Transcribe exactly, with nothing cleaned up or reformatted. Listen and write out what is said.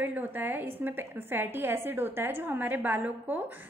होता है, इसमें फैटी एसिड होता है जो हमारे बालों को।